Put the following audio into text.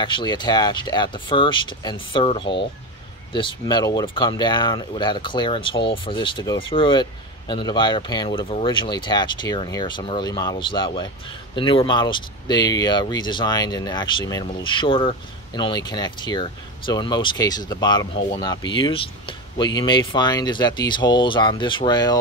Actually attached at the first and third hole. This metal would have come down, it would have had a clearance hole for this to go through it, and the divider pan would have originally attached here and here, some early models that way. The newer models, they redesigned and actually made them a little shorter and only connect here. So in most cases, the bottom hole will not be used. What you may find is that these holes on this rail